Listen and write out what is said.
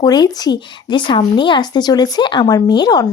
করেইছি যে সামনেই আসতে চলেছে আমার মেয়ের।